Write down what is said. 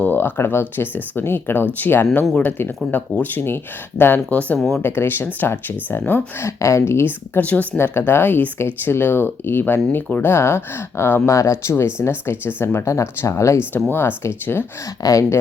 అక్కడ వర్క్ చేసేసుకుని ఇక్కడ వచ్చి అన్నం కూడా తినకుండా కూర్చుని దానికోసము డెకరేషన్ స్టార్ట్ చేశాను. అండ్ ఇక్కడ చూస్తున్నారు కదా, ఈ స్కెచ్లు ఇవన్నీ కూడా మా రచ్చు వేసిన స్కెచెస్ అనమాట. నాకు చాలా ఇష్టము ఆ స్కెచ్. అండ్.